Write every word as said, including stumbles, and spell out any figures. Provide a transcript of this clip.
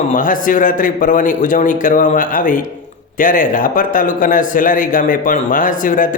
મહાશિવરાત્રિ પર્વની ઉજવણી કરવામાં આવી, ત્યારે રાપર તાલુકાના સેલારી ગામે પણ મહાશિવરાત્રિ.